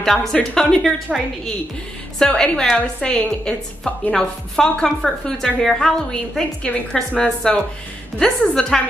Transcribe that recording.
Dogs are down here trying to eat. So anyway, I was saying it's, you know, fall comfort foods are here, Halloween, Thanksgiving, Christmas. So this is the time.